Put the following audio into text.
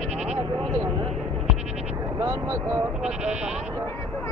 हाँ,